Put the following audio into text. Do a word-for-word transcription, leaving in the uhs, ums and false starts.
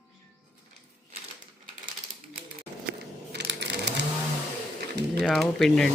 ఇది ఆవు పిండి అండి.